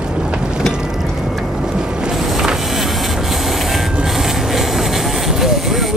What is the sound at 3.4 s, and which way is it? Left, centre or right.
Train, centre.